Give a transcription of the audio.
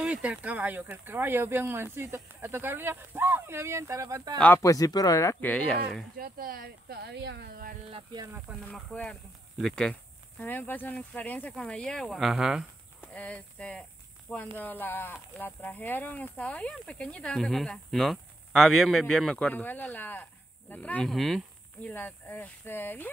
Viste el caballo, que el caballo es bien mansito. A tocarle ya, ¡pum! Le avienta la patada. Ah, pues sí, pero era aquella. Yo todavía me duele la pierna cuando me acuerdo. ¿De qué? A mí me pasó una experiencia con la yegua. Ajá. Cuando la trajeron estaba bien pequeñita, ¿no te acuerdas? ¿No? Ah, bien me acuerdo. Mi abuela la trajo. Y bien.